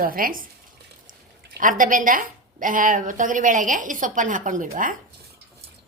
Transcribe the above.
Friends, ಅರ್ಧ ಬೆಂದ ತೊಗರಿಬೇಳೆಗೆ ಈ ಸೊಪ್ಪನ್ನು ಹಾಕೊಂಡು ಬಿಡುವ.